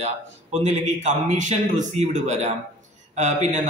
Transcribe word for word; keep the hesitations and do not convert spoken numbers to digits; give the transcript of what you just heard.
ഒന്നില്ലെങ്കിൽ commission received വരാം, പിന്നെ.